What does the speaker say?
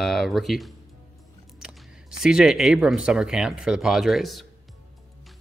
Rookie. CJ Abrams summer camp for the Padres.